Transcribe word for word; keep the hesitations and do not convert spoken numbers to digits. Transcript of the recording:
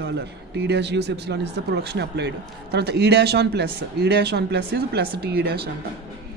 Dollar T dash gives epsilon is the production applied. తర్వాత E dash on plus, E dash on plus is plus T dash అంట.